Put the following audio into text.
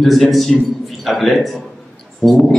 Deuxième SIM في tablette.